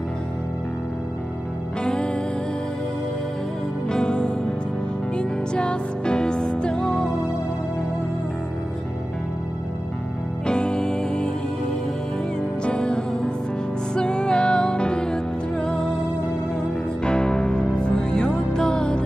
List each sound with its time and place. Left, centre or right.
1.8 s music: centre
3.9 s music: centre
6.9 s music: centre
10.4 s music: centre
12.7 s music: centre
17.0 s music: centre